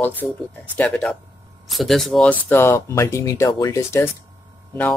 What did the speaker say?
Also to step it up. So this was the multimeter voltage test. Now